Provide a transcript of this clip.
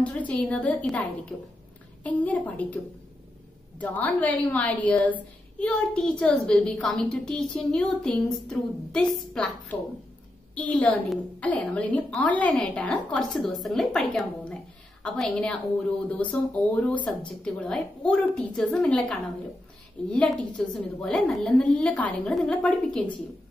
ചെയ്യുന്നത് ഇതായിരിക്കും, എങ്ങനെ പഠിക്കും? Don't worry, my dears, your teachers will be coming to teach you new things through this platform, e-learning, അല്ലെ? നമ്മൾ ഇനി ഓൺലൈനായിട്ടാണ് കുറച്ച് ദിവസങ്ങളിൽ പഠിക്കാൻ പോകുന്നത്. അപ്പൊ എങ്ങനെയാ, ഓരോ ദിവസവും ഓരോ സബ്ജക്റ്റുകളുമായി ഓരോ ടീച്ചേഴ്സും നിങ്ങളെ കാണാൻ വരും. എല്ലാ ടീച്ചേഴ്സും ഇതുപോലെ നല്ല നല്ല കാര്യങ്ങൾ നിങ്ങളെ പഠിപ്പിക്കുകയും ചെയ്യും.